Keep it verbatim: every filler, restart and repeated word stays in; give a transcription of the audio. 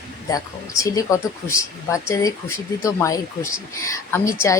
দেখো ছেলে কত খুশি, বাচ্চাদের খুশিতে তো মায়ের খুশি। আমি চাই।